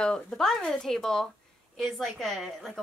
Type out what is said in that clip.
So the bottom of the table is like a